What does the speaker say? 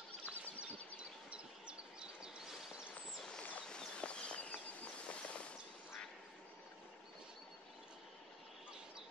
(no speech)